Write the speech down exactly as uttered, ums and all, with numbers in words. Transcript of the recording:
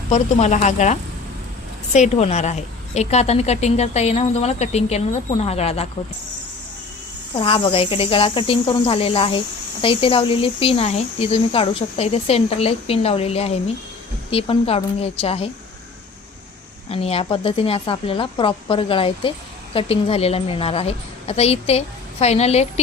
Proper तुम्हाला हा गळा सेट होणार आहे. एका हाताने कटिंग करता येईना म्हणून तुम्हाला कटिंग केल्यानंतर पुन्हा हा गळा दाखवते. तर हा बघा, इकडे गळा कटिंग करून झालेला आहे. आता इथे लावलेली पिन आहे ती तुम्ही काढू शकता. इथे सेंटरला एक पिन लावलेली आहे मी, ती पण काढून घ्यायची आहे. आणि या पद्धतीने असा आपल्याला प्रॉपर गळा इथे कटिंग झालेला मिळणार आहे. आता इथे फायनल एक.